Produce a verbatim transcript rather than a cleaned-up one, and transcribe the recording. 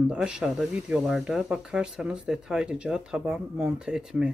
Aşağıda videolarda bakarsanız detaylıca taban monte etme.